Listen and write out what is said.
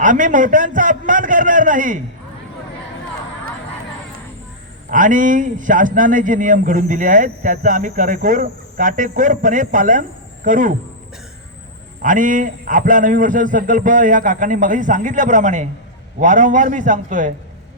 आम्ही मोठ्यांचा अपमान करणार नाही आणि शासनाने जे नियम घडून दिले आहेत त्याचं आम्ही काटेकोरपणे पालन करू. आणि आपला नवीन वर्षाचा संकल्प या काकांनी मगाशी सांगितल्याप्रमाणे वारंवार मी सांगतोय.